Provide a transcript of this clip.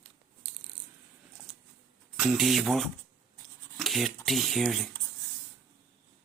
D board 8 7.